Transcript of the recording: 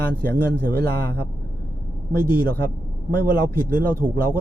านเสียเงินเสียเวลาครับ ไม่ดีหรอกครับ ไม่ว่าเราผิดหรือเราถูกเราก็